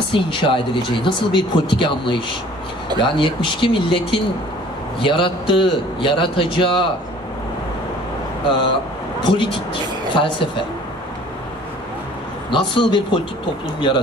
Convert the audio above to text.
Nasıl inşa edileceği, nasıl bir politik anlayış, yani 72 milletin yarattığı, yaratacağı politik felsefe, nasıl bir politik toplum yaratacak?